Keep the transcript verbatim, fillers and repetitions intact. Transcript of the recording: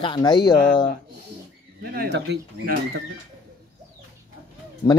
ករណីអឺ ទឹកតិចទឹក។